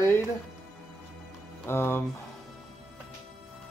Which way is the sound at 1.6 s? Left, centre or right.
Left.